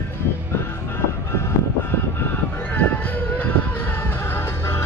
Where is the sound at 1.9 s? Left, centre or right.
Left.